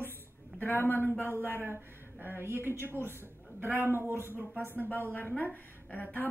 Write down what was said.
Драманың балалары, екінші курс драма орыс группасының балаларына.